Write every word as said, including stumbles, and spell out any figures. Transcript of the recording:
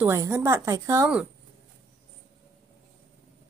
Tuổi hơn bạn phải không?